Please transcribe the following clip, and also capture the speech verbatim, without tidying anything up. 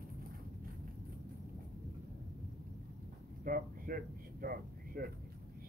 Stop, sit, stop, sit.